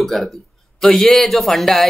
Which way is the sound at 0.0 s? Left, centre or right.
Centre.